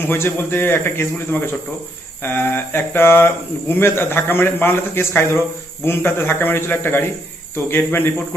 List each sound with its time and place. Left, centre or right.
0.1 s speech: left